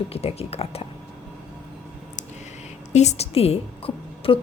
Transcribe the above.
টুকিটাকি কথা। ইস্ট দিয়ে খুব।